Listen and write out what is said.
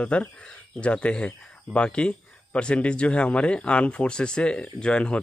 ज़्यादातर जाते हैं। बाकी परसेंटेज जो है हमारे आर्म फोर्सेस से ज्वाइन होते।